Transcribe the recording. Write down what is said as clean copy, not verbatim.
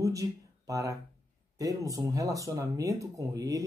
Para termos um relacionamento com Ele.